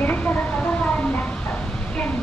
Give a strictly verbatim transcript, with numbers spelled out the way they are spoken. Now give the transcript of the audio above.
ベルトの外側に出すと危険。